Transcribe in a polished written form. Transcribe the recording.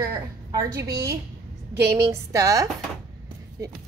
RGB gaming stuff.